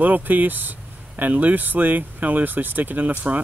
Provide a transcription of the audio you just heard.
Little piece and loosely, kind of loosely stick it in the front.